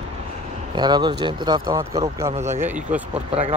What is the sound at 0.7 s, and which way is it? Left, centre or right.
Speech, centre.